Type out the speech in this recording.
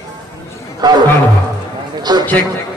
Hello. Check.